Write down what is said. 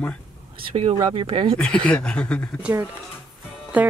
Should we go rob your parents? Yeah. Jared. There.